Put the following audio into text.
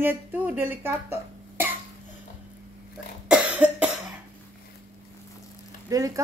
Itu Delicato.